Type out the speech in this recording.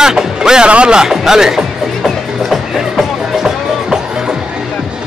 Voy a grabarla, dale.